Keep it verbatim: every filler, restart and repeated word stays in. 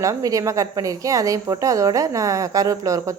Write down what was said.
மீடியமாக கட் பண்ணியிருக்கேன், அதையும் போட்டு அதோட நான் கருவேப்பிலை ஒரு கொத்து.